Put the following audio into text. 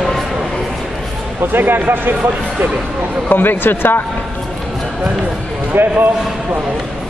Poczekaj, jak zacznie wchodzić w ciebie. Come Victor, attack. Careful.